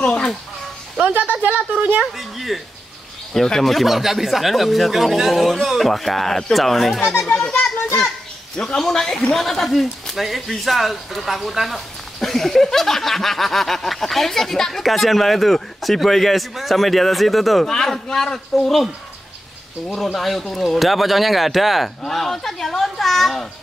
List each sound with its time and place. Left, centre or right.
1.1 s speech: right
2.1 s speech: centre
8.5 s speech: centre
19.9 s speech: centre